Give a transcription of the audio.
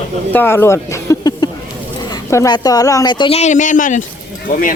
ต่อรวด เพิ่นว่าต่อรองได้ตัวใหญ่นี่แม่นบ่นั่น บ่แม่น